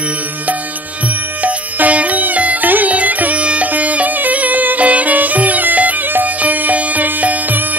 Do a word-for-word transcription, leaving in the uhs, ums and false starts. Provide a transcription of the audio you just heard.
(no speech)